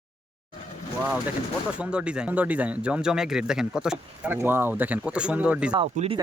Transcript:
Wow, দেখেন কত সুন্দর ডিজাইন, সুন্দর ডিজাইন, জমজম এক গ্রেড। দেখেন কত, ওয়াও, দেখেন কত সুন্দর ডিজাইন, তুলি ডিজাইন।